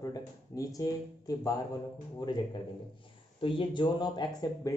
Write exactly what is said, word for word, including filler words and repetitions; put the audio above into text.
Product, नीचे के बाहर वालों को वो रिजेक्ट कर देंगे। तो ये zone of accept.